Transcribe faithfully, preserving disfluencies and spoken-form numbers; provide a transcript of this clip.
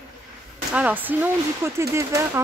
Alors sinon du côté des verres, hein,